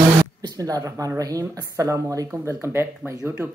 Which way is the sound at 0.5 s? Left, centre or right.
Right.